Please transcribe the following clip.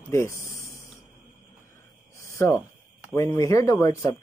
This. So, when we hear the word